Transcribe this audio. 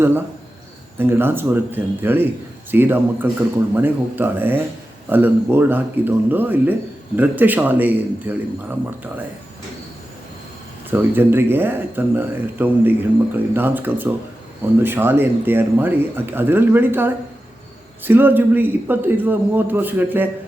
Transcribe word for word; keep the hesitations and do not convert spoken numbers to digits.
ಅಲ್ಲ, ನನಗೆ ಡಾನ್ಸ್ ಬರುತ್ತೆ ಅಂಥೇಳಿ ಸೀದಾ ಮಕ್ಕಳು ಕರ್ಕೊಂಡು ಮನೆಗೆ ಹೋಗ್ತಾಳೆ. ಅಲ್ಲೊಂದು ಬೋರ್ಡ್ ಹಾಕಿದೊಂದು ಇಲ್ಲಿ ನೃತ್ಯ ಶಾಲೆ ಅಂಥೇಳಿ ಮರ ಮಾಡ್ತಾಳೆ. ಸೊ ಜನರಿಗೆ ತನ್ನ ಎಷ್ಟೋ ಮಂದಿಗೆ ಹೆಣ್ಮಕ್ಳಿಗೆ ಡಾನ್ಸ್ ಕಲಿಸೋ ಒಂದು ಶಾಲೆಯನ್ನು ತಯಾರು ಮಾಡಿ ಆಕೆ ಅದರಲ್ಲಿ ಬೆಳೀತಾಳೆ. ಸಿಲ್ವರ್ ಜುಬ್ಲಿ ಇಪ್ಪತ್ತೈದು ಮೂವತ್ತು ವರ್ಷಗಟ್ಟಲೆ.